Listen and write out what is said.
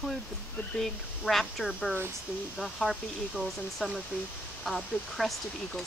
Include the big raptor birds, the harpy eagles and some of the big crested eagles.